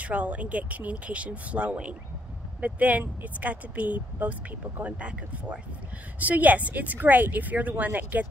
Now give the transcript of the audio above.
And get communication flowing. But then it's got to be both people going back and forth. So yes, it's great if you're the one that